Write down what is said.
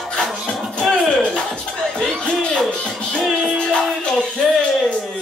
3, 2, 1, okey.